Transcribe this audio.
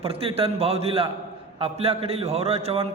प्रतिटन भाव दिला. आपल्याकडील भाऊराव चव्हाण.